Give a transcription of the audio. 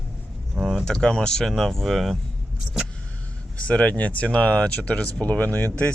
Така машина, середня ціна 4,5.